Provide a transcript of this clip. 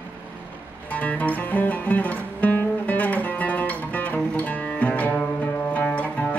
(no speech)